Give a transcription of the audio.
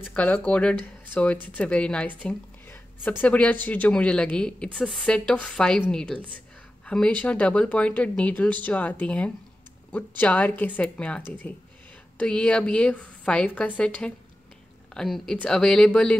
It's color coded, so it's a very nice thing. सबसे बढ़िया चीज़ जो मुझे लगी, it's a set of 5 needles. हमेशा double pointed needles जो आती हैं वो 4 के सेट में आती थी, तो ये अब ये 5 का सेट है and it's available.